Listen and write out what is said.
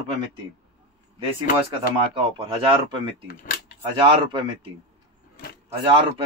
रुपये में 3। देसी बॉयज का धमाका ऑफर, 1000 रुपये में 3, 1000 रुपये में 3, 1000 रुपये।